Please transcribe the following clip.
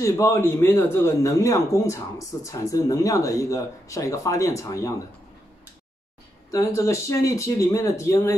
细胞里面的这个能量工厂是产生能量的一个，像一个发电厂一样的。但是这个线粒体里面的 DNA。